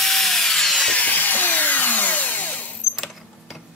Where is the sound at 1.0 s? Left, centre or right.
Left.